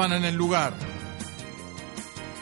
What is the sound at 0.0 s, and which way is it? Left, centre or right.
Speech, right.